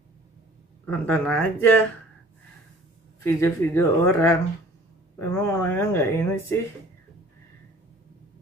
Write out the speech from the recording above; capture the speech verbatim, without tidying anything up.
Nonton aja video-video orang. Memang orangnya nggak ini sih.